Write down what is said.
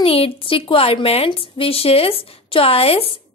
Needs, requirements, wishes, choice.